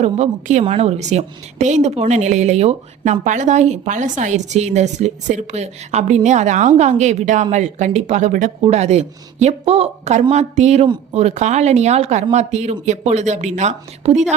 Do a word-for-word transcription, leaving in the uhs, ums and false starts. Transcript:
ரொம்ப முக்கியமான ஒரு விஷயம். தேய்ந்து போன நிலையிலையோ நாம் பழதாகி பழசாயிருச்சு இந்த செருப்பு அப்படின்னு அதை ஆங்காங்கே விடாமல் கண்டிப்பாக விடக்கூடாது. எப்போ கர்மா தீரும், ஒரு காலணியால் கர்மா தீரும் எப்பொழுது அப்படின்னா புதிதாக.